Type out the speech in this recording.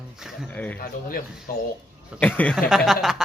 เออ โดนเขาเรียกโตก